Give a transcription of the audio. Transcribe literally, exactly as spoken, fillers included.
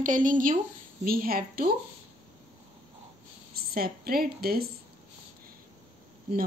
Telling you, we have to separate this.